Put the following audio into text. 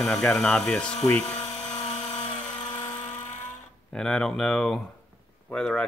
And I've got an obvious squeak, and I don't know whether I